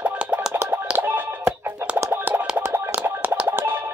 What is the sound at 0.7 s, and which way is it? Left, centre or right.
Music, right.